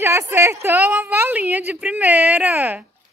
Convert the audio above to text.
Já acertou uma bolinha de primeira.